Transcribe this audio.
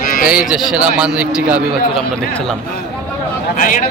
এই যে সেরা মানের একটি গাভী বাছুর আমরা দেখছিলাম।